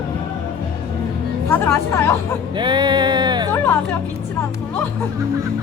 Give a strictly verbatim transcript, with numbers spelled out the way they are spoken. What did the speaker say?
다들 아시나요? 네. 솔로 아세요? 빛이 난 솔로?